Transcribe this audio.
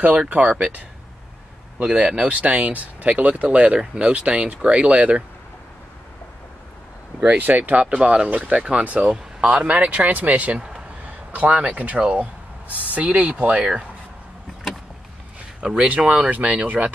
Colored carpet. Look at that, no stains. Take a look at the leather, no stains, gray leather. Great shape top to bottom. Look at that console. Automatic transmission, climate control, CD player, original owner's manuals right